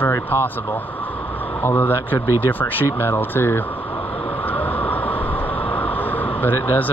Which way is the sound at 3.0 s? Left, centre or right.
Left.